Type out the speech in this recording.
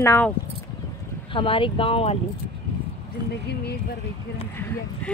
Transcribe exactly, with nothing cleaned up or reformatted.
नाव हमारे गांव वाली। जिंदगी में एक बार बैठे रह।